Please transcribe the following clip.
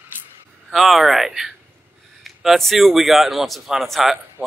All right, let's see what we got in Once Upon a Time.